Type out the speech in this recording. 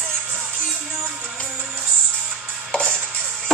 Lucky numbers.